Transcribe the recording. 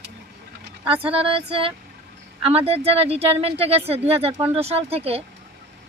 তাছাড়া রয়েছে আমাদের যারা রিটায়ারমেন্টে গেছে 2015 সাল থেকে।